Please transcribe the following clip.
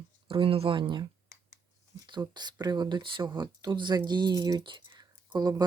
Руйнування. Тут з приводу цього. Тут задіюють.